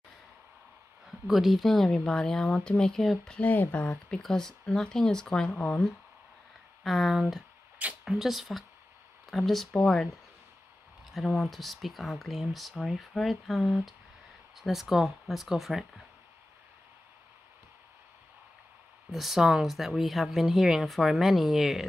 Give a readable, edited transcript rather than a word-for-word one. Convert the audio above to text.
Good evening, everybody. I want to make you a playback because nothing is going on and I'm just bored. I don't want to speak ugly. I'm sorry for that. So let's go. Let's go for it. The songs that we have been hearing for many years.